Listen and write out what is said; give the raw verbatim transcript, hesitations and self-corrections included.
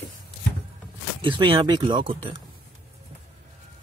इसमें यहाँ पे एक लॉक होता है।